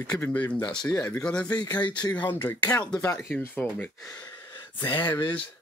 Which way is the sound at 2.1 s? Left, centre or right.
Left.